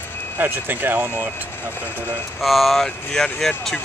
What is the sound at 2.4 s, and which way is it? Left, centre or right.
Speech, centre.